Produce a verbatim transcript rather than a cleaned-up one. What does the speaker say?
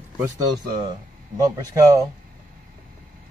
What's those uh, bumpers called?